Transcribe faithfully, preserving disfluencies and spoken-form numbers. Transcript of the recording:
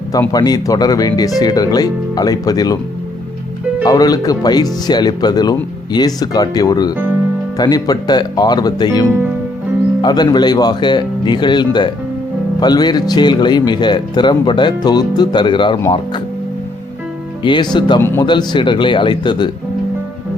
தம் பணி தொடர வேண்டிய சீடர்களை அழைப்பதிலும் அவர்களுக்கு பயிற்சி அளிப்பதிலும் இயேசு காட்டிய ஒரு தனிப்பட்ட ஆர்வத்தையும் அதன் விளைவாக நிகழ்ந்த பல்வேறு செயல்களையும் மிக திறம்பட தொகுத்து தருகிறார் மார்க். இயேசு தம் முதல் சீடர்களை அழைத்தது.